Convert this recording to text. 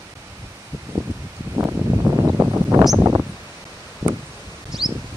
(no speech)